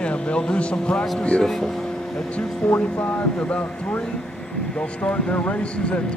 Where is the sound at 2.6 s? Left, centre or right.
Left.